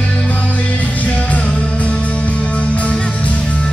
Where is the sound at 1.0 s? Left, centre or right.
Left.